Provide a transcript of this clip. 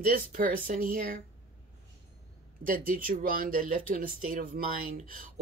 This person here that did you wrong, that left you in a state of mind,